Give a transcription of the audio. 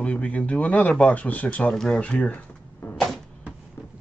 We can do another box with 6 autographs here.